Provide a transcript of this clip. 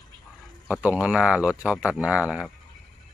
เพราะตรงข้างหน้ารถชอบตัดหน้านะครับ